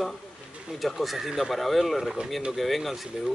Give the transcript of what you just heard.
Muchas cosas lindas para ver, les recomiendo que vengan si les gusta.